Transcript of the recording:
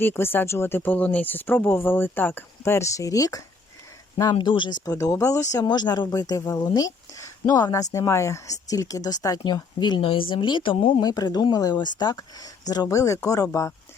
Рік висаджувати полуницю. Спробували так перший рік. Нам дуже сподобалося, можна робити валуни. Ну, а в нас немає стільки достатньо вільної землі, тому ми придумали ось так, зробили короба.